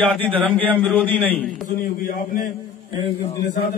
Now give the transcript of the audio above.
जाति धर्म के हम विरोधी नहीं। सुनी होगी आपने।